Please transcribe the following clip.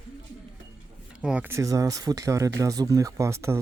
В акції зараз футляри для зубних паст.